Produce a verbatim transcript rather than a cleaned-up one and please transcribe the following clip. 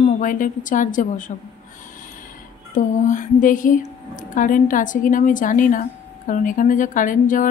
মোবাইলটা একটু চার্জে বসাবো। তো দেখি কারেন্ট আছে কিনা আমি জানি না, কারণ এখানে যা কারেন্ট যাওয়ার।